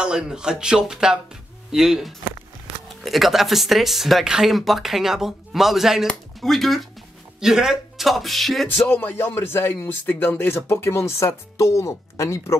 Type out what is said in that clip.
Gechopt heb. Ik had even stress dat ik geen pak ging hebben. Maar we zijn er. We good. Yeah, top shit. Zou maar jammer zijn moest ik dan deze Pokémon set tonen en niet proberen.